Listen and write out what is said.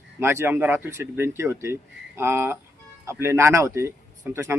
माजी आमदार अतुल शेठ बेनके होते, आपले नाना होते, संतोष नाना.